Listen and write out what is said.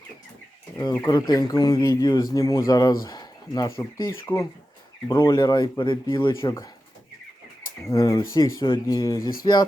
В коротенькому відео зніму зараз нашу птичку, бройлера і перепілочок. Всіх сьогодні зі святом.